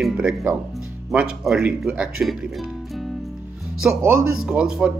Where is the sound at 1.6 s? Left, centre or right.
Centre.